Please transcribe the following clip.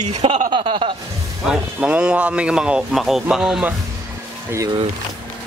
Mangunguha kami ng makopa. Mangoma. Ayun.